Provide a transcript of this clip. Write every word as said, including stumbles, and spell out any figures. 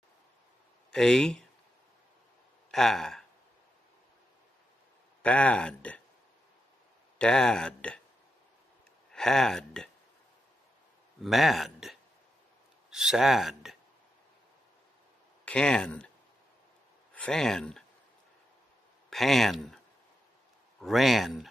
A, A, bad, dad, had, mad, sad, can, fan, pan, ran.